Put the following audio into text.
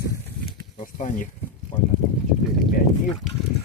Останніх буквально там 4-5 днів.